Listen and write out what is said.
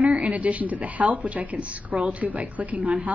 In addition to the help, which I can scroll to by clicking on help.